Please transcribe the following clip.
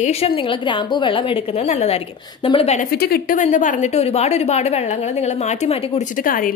ശേഷം നിങ്ങൾ ഗ്രാമ്പു വെള്ളം എടുക്കുന്നത് നല്ലതായിരിക്കും. നമ്മൾ ബെനിഫിറ്റ് കിട്ടുമെന്ന് പറഞ്ഞിട്ട് ഒരുപാട് ഒരുപാട് വെള്ളങ്ങൾ നിങ്ങൾ മാറ്റി മാറ്റി കുടിച്ചിട്ട് കാര്യമില്ല.